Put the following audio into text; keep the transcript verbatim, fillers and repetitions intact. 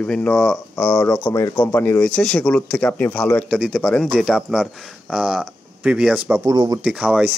বিভিন্ন রকমের কোম্পানি রয়েছে, সেগুলোর থেকে আপনি ভালো একটা দিতে পারেন, যেটা আপনার প্রিভিয়াস বা পূর্ববর্তী খাওয়াইছে।